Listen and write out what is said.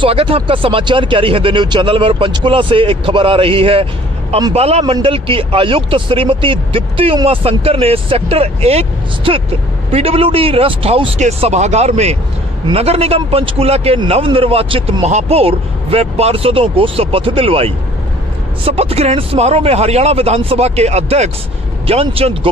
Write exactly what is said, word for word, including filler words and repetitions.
स्वागत है आपका समाचार क्यारी हिंदी न्यूज चैनल में और पंचकुला से एक खबर आ रही है। अंबाला मंडल की आयुक्त श्रीमती दीप्ति उमा शंकर ने सेक्टर एक स्थित PWD rest house के सभागार में नगर निगम पंचकुला के नवनिर्वाचित महापौर व पार्षदों को शपथ दिलवाई। शपथ ग्रहण समारोह में हरियाणा विधानसभा के अध्यक्ष ज्ञानचंद।